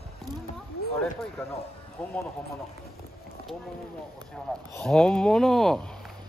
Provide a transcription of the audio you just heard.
あ、レプリカの本物本物本物のお城なんです。本物。